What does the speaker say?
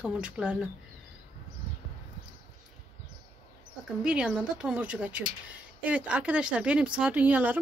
Tomurcuklarını. Bakın bir yandan da tomurcuk açıyor. Evet arkadaşlar, benim sardunyalarım.